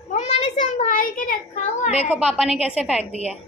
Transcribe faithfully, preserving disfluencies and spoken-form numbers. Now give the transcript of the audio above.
मम्मा ने संभाल के रखा हुआ है। देखो पापा ने कैसे फेंक दिया है।